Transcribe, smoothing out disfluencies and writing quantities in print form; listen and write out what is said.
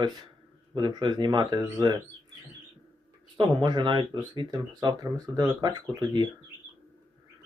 Будемо щось знімати з того, може, навіть просвітимо. Завтра ми садили качку тоді.